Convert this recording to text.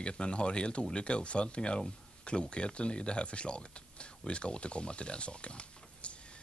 Men har helt olika uppfattningar om klokheten i det här förslaget. Och vi ska återkomma till den saken.